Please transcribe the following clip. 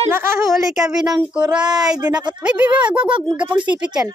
Nakahuli kami ng kuray. Dinakot. Wait, wag, wag, wag. Magapang sipit yan.